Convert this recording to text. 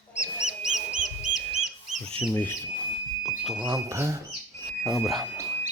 Wrzucimy ich pod tą lampę. Dobra.